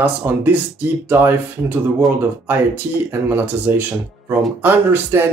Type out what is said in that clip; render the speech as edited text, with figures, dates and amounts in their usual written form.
Us on this deep dive into the world of IoT and monetization. From understanding